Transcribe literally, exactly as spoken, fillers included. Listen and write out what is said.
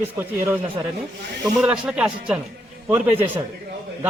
తీసుకొచ్చి ఏ రోజున సరే అని తొమ్మిది లక్షల క్యాష్ ఇచ్చాను. ఫోన్ పే చేశాడు.